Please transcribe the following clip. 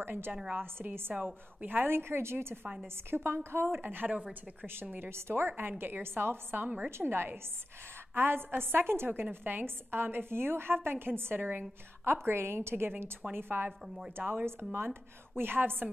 And generosity. So we highly encourage you to find this coupon code and head over to the Christian Leader store and get yourself some merchandise. As a second token of thanks, if you have been considering upgrading to giving $25 or more dollars a month, we have some